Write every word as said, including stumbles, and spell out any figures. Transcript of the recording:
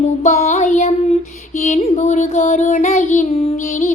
உபாயம் இன்புறு கருணையின் இனி.